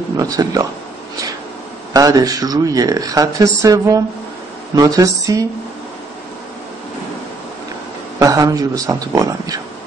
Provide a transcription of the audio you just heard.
نوت لا. بعدش روی خط سوم نوت سی و همینجور به سمت بالا می‌رم.